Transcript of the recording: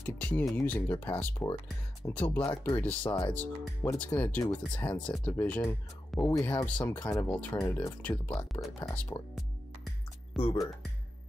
Continue using their Passport until BlackBerry decides what it's going to do with its handset division, or we have some kind of alternative to the BlackBerry Passport. Uber.